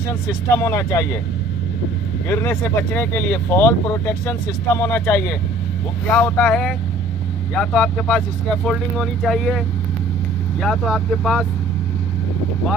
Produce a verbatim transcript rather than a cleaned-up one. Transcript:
System होना चाहिए, गिरने से बचने के लिए fall protection system होना चाहिए। वो क्या होता है, या तो आपके पास स्कैफोल्डिंग होनी चाहिए, या तो आपके पास।